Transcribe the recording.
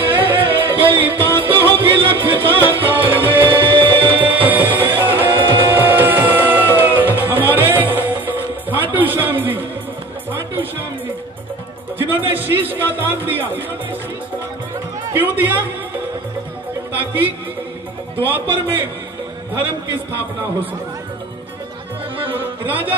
कोई बात होगी लख दातार में। हमारे खाटू श्याम जी, खाटू श्याम जी जिन्होंने शीश का दान दिया, क्यों दिया? ताकि द्वापर में धर्म की स्थापना हो सके। राजा।